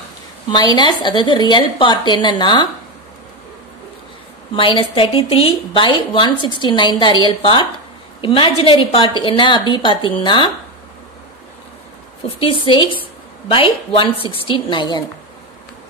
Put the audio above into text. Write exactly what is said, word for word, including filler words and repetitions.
Minus, அதாவது real part என்னன்னா minus thirty three by one sixty nine தான் real part. Imaginary part என்ன அப்படி பாத்தீங்கன்னா fifty six by one sixty nine.